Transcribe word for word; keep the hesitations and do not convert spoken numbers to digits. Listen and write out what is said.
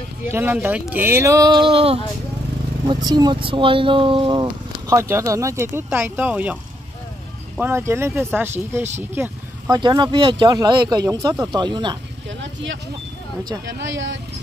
Cho nên đợi chị luôn, một chi một xuôi luôn, họ cho rồi nó chơi cứ tay to rồi, qua nó chơi lên cái xã sĩ cái sĩ kia, họ cho nó bây giờ cho lại cái dùng số tao tao vô nè. Cho nó chia, cho nó.